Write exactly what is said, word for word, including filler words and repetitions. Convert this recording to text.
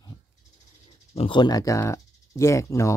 บางคนอาจจะแยกหน่อ